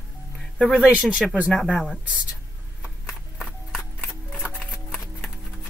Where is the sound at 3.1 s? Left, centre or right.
Centre.